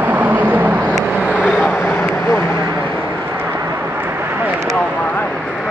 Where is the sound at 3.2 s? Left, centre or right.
Right.